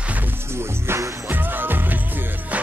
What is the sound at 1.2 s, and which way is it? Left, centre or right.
Music, right.